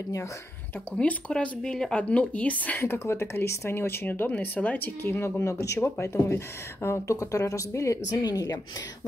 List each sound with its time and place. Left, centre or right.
0.9 s speech: centre
2.8 s speech: left
5.0 s speech: left
5.4 s speech: left
8.2 s speech: left